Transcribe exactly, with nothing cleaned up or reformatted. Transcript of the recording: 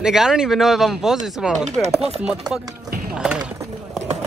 Nigga, I don't even know if I'm posting tomorrow. You better post the motherfucker.